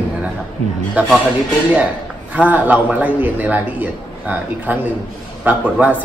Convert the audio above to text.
นะครับแต่พอคราวนี้ปุ๊บเนี่ยถ้าเรามาไล่เรียงในรายละเอียด อีกครั้งหนึ่งปรากฏว่า